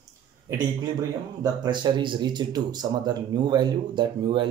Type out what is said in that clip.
At equilibrium, the pressure is reached to some other new value. That new value